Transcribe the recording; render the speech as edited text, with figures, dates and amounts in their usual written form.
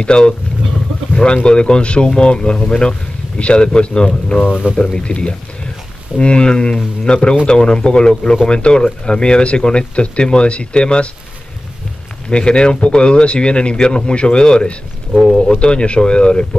Limitado rango de consumo, más o menos, y ya después no permitiría. Una pregunta, bueno, un poco lo comentó, a mí a veces con estos temas de sistemas me genera un poco de duda si vienen inviernos muy llovedores o otoños llovedores.